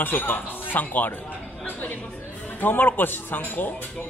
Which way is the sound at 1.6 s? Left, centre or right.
Left.